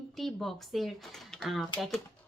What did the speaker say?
বক্সের প্যাকেট।